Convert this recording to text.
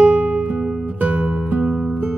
(no speech)